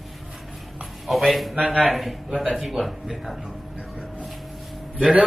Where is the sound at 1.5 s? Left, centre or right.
Right.